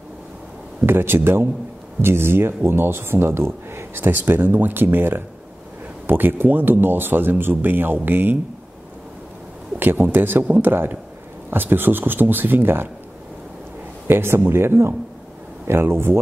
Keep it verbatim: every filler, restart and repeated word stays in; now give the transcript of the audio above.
Gratidão, dizia o nosso fundador, está esperando uma quimera. Porque quando nós fazemos o bem a alguém, o que acontece é o contrário. As pessoas costumam se vingar. Essa mulher não. Ela louvou